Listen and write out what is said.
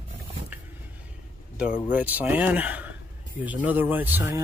The red cyan. Here's another red cyan.